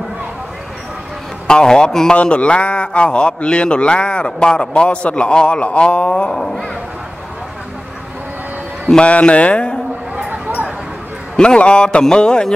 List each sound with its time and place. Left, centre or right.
1.5 s a man's voice: centre
2.1 s a man's voice: left
8.9 s a man's voice: left
11.3 s a man's voice: centre